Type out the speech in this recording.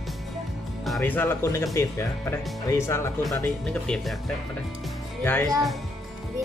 Result aku negatif ya. Pada result aku tadi negatif ya. Pada guys.